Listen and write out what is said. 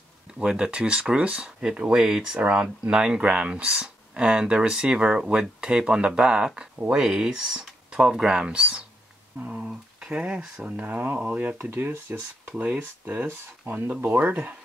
With the two screws, it weighs around 9 grams. And the receiver with tape on the back weighs 12 grams. Okay, so now all you have to do is just place this on the board.